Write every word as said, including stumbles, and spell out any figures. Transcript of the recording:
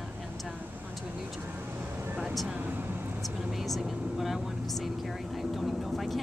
And uh, onto a new journey. But uh, it's been amazing, and what I wanted to say to Carrie, and I don't even know if I can.